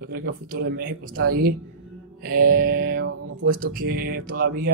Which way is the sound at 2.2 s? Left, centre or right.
Right.